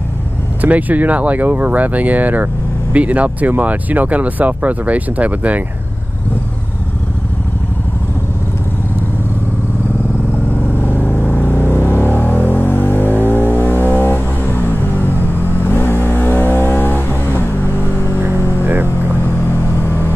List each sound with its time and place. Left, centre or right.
0.6 s speech: right
10.8 s music: left
18.6 s music: right
19.2 s vehicle: left